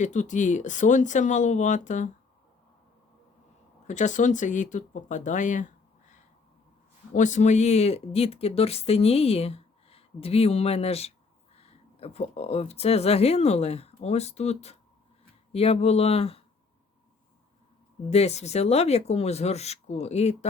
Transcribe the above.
Тут їй сонця маловато. Хоча сонце їй тут попадає. Ось мої дітки дорстенії, дві у мене ж це загинули. Ось тут я була десь взяла в якомусь горшку і